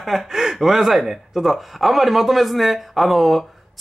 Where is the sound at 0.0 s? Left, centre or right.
Centre.